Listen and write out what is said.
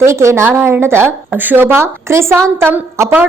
ತೇಕೆ ನಾರಾಯಣದ Shobha, ಕ್ರಿಸಾಂತಮ್.